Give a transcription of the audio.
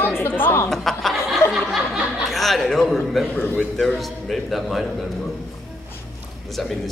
The bomb. God, I don't remember what there was. Maybe that might have been one. I mean, this.